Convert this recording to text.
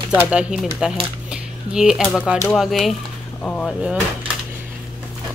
ज़्यादा ही मिलता है। ये एवोकाडो आ गए और।